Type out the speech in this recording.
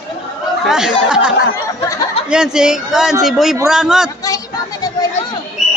Yan si Boy Burangot.